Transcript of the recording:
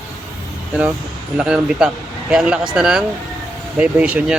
Ano, ang laki na ng bitak. Kaya ang lakas na ng vibration niya.